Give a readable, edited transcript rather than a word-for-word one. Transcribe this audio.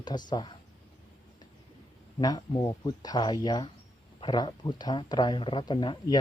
Buddhassa. Namo buddhāya. พระพุทธไตรรัตนญาณ